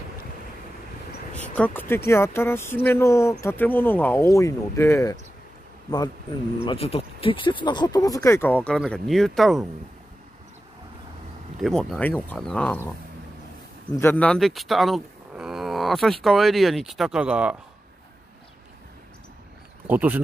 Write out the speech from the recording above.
比較的新しめの建物が多いので、まあ、ちょっと適切な言葉遣いかわからないけど、ニュータウンでもないのかな。じゃあなんで旭川エリアに来たかが、今年の